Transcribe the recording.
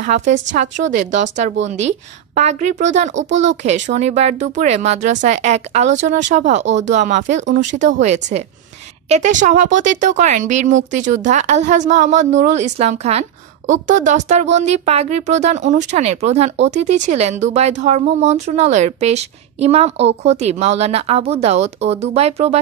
হাফেজ ছাত্রদের দস্তারবন্দি পাগড়ি প্রদান উপলক্ষে শনিবার দুপুরে মাদ্রাসায় এক আলোচনা সভা ও দোয়া মাহফিল অনুষ্ঠিত হয়েছে। এতে সভাপতিত্ব করেন বীর মুক্তিযোদ্ধা আলহাজ মোহাম্মদ নুরুল ইসলাম খান। উক্ত দস্তারবন্দি পাগড়ি প্রদান অনুষ্ঠানের প্রধান অতিথি ছিলেন দুবাই ধর্ম মন্ত্রণালয়ের পেশ ইমাম ও খতিব মাওলানা আবু দাউদ ও দুবাই প্রবাসী।